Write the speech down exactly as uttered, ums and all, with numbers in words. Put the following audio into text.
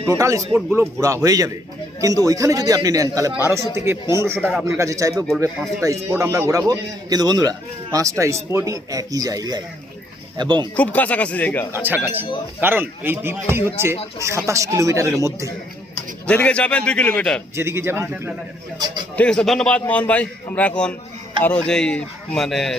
Total স্পটগুলো ঘোরা হয়ে যাবে। কিন্তু ওইখানে যদি আপনি নেন, তাহলে বারোশো থেকে পনেরোশো টাকা আপনার কাছে চাইবে, বলবে পাঁচটা স্পট আমরা ঘোরাবো। কিন্তু বন্ধুরা, পাঁচটা স্পটই একই জায়গায় এবং খুব কাছাকাছি জায়গা। কাছাকাছি, কারণ এই দ্বীপটি হচ্ছে সাতাশ কিলোমিটারের মধ্যে। যেদিকে যাবেন দুই কিলোমিটার। যেদিকে যাবেন দু কিলোমিটার। ঠিক আছে, ধন্যবাদ মোহন ভাই। আমরা এখন আরো যেই মানে।